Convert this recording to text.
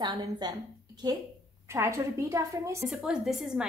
Sound in them, okay? Try to repeat after me. Suppose this is my